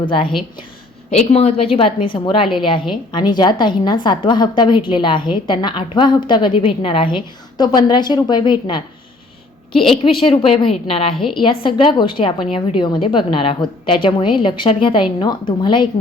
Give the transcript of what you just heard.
आहे. एक महत्त्वाची बातमी समोर आलेली आहे आणि ज्या ताईंना सातवा हप्ता भेटलेला आहे त्यांना आठवा हप्ता कधी भेटणार आहे, तो 1500 रुपये भेटणार की 2100 रुपये भेटणार आहे, या सगळ्या गोष्टी आपण या व्हिडिओमध्ये बघणार आहोत. त्याच्यामुळे लक्षात घ्या ताईंनो, तुम्हाला एक.